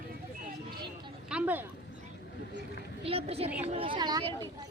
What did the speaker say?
कांबळ. जिल्हा परिषद शाळा.